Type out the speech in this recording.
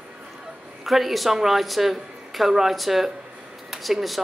Credit your songwriter, co-writer, sing the song.